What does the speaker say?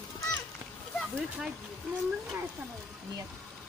Выходи. Нет.